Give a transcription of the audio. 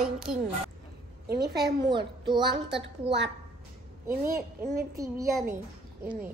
Kelingking. Ini femur, tulang terkuat. Ini tibia nih. Ini.